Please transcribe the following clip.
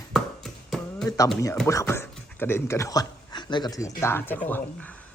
เอ้ย ตำเนี่ย บ่กระเด็นกระดอน แล้วก็ถืกตาเจ้าของ